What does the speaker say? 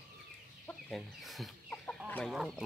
Ayan. May.